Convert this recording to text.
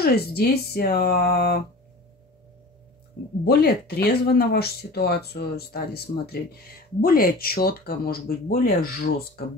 Здесь более трезво на вашу ситуацию стали смотреть, более четко, может быть, более жестко.